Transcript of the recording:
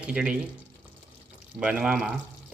ખીચડી બનવામાં.